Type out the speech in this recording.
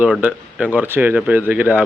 അതുകൊണ്ട് ഞാൻ കുറച്ച് കഴിഞ്ഞപ്പോഴത്തേക്ക്.